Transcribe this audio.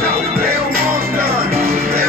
Leo Monster.